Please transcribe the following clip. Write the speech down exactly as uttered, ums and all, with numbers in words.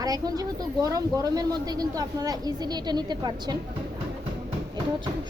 আর এখন যেহেতু গরম, গরমের মধ্যে কিন্তু আপনারা ইজিলি এটা নিতে পারছেন। এটা হচ্ছে খুব।